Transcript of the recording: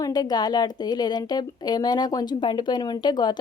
అంటే గాలి ఆడతాయి, లేదంటే ఏమైనా కొంచెం పండిపోయినవి ఉంటే గోత.